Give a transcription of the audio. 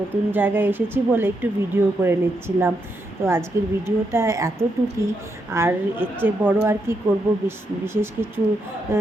নতুন জায়গায় এসেছি বলে একটু ভিডিও করে নিচ্ছিলাম। তো আজকের ভিডিওটা এতটুকুই, আর এর চেয়ে বড় আর কি করব, বিশেষ কিছু।